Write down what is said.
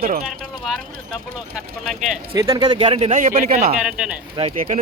వారం కూడా డబ్బులు కట్టుకున్నాకే. సేద్యానికి అయితే గ్యారంటీనా, ఏ పనికైనా? గ్యారంటీనే. రైట్, ఎక్కడ?